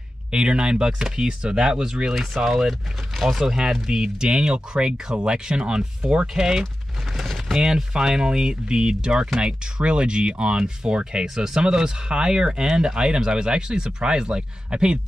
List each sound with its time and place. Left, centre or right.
0.3 s speech: right
2.1 s speech: centre
3.4 s speech: centre
7.2 s a sound: centre
7.5 s speech: centre